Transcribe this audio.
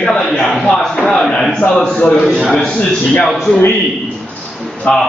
料的氧化、材料燃烧的时候，有几个事情要注意啊。